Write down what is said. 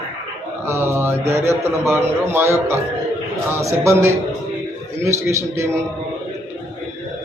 దర్యాప్తులో భాగంగా మా యొక్క సిబ్బంది, ఇన్వెస్టిగేషన్ టీము.